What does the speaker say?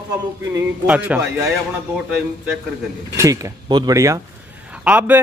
मुपी नहीं, कोई भाई आए अपना 2 टाइम चेक करके ले। ठीक है, बहुत बढ़िया। अब।